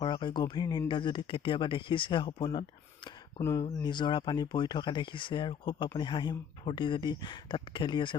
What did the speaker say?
গভীৰ নিদ্ৰাত যদি কেতিয়াবা দেখিছে সপোনত কোনো নিজৰা পানী বৈ থকা দেখিছে আৰু খুব আপুনি হাঁহি ফূৰ্তি যদি তাত খেলি আছে।